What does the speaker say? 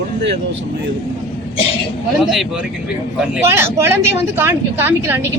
குழந்தை ஏதோ சொன்ன எதுக்கு? குழந்தை இப்போ வரைக்கும் குழந்தை வந்து காமிக்கல. அன்னைக்கு.